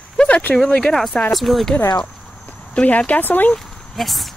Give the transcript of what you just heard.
It's actually really good outside. It's really good out. Do we have gasoline? Yes.